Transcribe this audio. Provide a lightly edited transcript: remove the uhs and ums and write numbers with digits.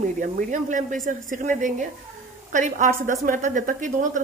Medium flame पे इसे सिकने देंगे करीब 8 से 10 मिनट तक, जब तक कि दोनों तरफ।